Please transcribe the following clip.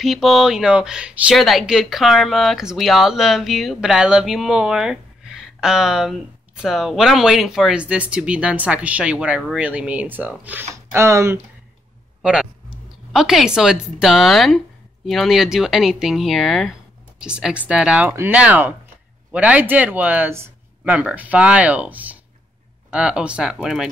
people, you know, share that good karma, because we all love you, but I love you more. So what I'm waiting for is this to be done so I can show you what I really mean. So, hold on. Okay, so it's done. You don't need to do anything here. Just X that out. Now, what I did was, remember, files. Oh, snap. What am I